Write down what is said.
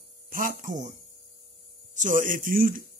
Popcorn. So if you